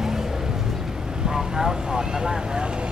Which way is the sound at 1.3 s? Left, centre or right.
Centre.